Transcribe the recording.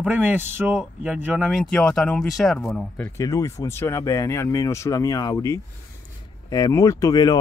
Premesso, gli aggiornamenti OTA non vi servono perché lui funziona bene, almeno sulla mia Audi, è molto veloce.